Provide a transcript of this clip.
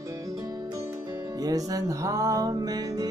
Yes, and how many